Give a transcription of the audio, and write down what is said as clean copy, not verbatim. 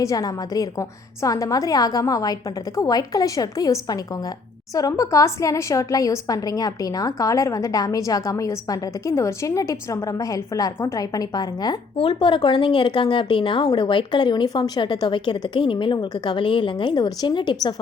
ஆன மாதிரி இருக்கும். ஸோ அந்த மாதிரி ஆகாமல் அவாய்ட் பண்ணுறதுக்கு ஒயிட் கலர் ஷர்ட்க்கு யூஸ் பண்ணிக்கோங்க. ஸோ ரொம்ப காஸ்ட்லியான ஷர்ட்லாம் யூஸ் பண்ணுறீங்க அப்படின்னா காலர் வந்து டேமேஜ் ஆகாமல் யூஸ் பண்ணுறதுக்கு இந்த ஒரு சின்ன டிப்ஸ் ரொம்ப ரொம்ப ஹெல்ப்ஃபுல்லாக இருக்கும். ட்ரை பண்ணி பாருங்கள். ஸ்கூல் போகிற குழந்தைங்க இருக்காங்க அப்படின்னா உங்களோட white colour uniform ஷர்ட்டை துவைக்கிறதுக்கு இனிமேல் உங்களுக்கு கவலையே இல்லைங்க. இந்த ஒரு சின்ன டிப்ஸை.